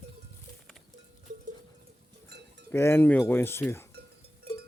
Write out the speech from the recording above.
Beğenmiyor koyun suyu.